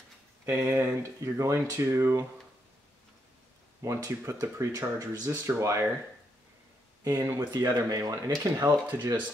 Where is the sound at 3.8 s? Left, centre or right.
Right.